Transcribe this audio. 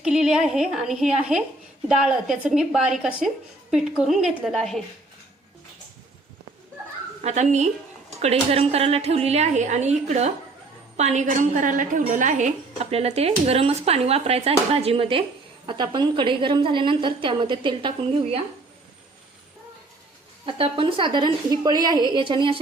केलेली आहे आणि हे आहे डाळ, त्याचं मी बारीक असे पीठ करून घेतलेलं आहे. आता मी कढई गरम करायला ठेवलेली आहे आणि इकडं पाणी गरम करायला ठेवलेलं आहे. आपल्याला ते गरमच पाणी वापरायचं आहे भाजीमध्ये. आता आपण कढई गरम झाल्यानंतर त्यामध्ये तेल टाकून घेऊया. आता आपण साधारण ही पळी आहे याच्याने अशा.